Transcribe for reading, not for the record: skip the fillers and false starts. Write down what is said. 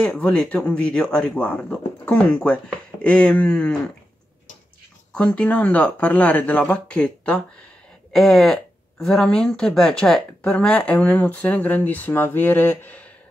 Volete un video a riguardo. Comunque, continuando a parlare della bacchetta, è veramente bello, cioè per me è un'emozione grandissima avere.